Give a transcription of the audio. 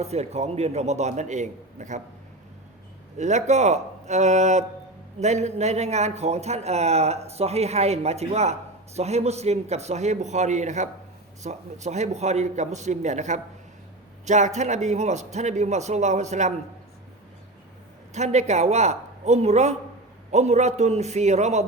เสริฐของเดือนรอมฎอนนั่นเองนะครับ แล้วก็ ในรายงานของท่าน ซอฮีไฮหมายถึงว่าซอฮีมุสลิมกับซอฮีบุคอรีนะครับ ซอฮีบุคอรีกับมุสลิมเนี่ยนะครับ จากท่านนบีมุฮัมมัดศ็อลลัลลอฮุอะลัยฮิวะซัลลัม ท่านได้กล่าวว่าอุมเราะตุนฟีรอม